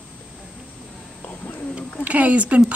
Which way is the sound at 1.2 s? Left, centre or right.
Left.